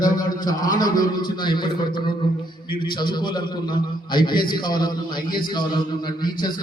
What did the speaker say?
వాడు చాలా రోజుల నుంచి నా ఎమ్మటి పడుతున్నాడు. నేను చదువుకోవాలనుకున్నా, ఐపీఎస్ కావాలనుకున్నా, ఐఏఎస్ కావాలనుకున్నా, టీచర్స్.